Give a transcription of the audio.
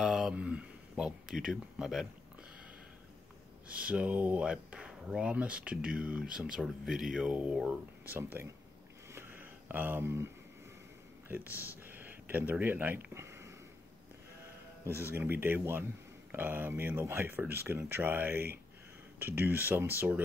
Well, YouTube, my bad. So I promised to do some sort of video or something. It's 10:30 at night. This is going to be day one. Me and the wife are just going to try to do some sort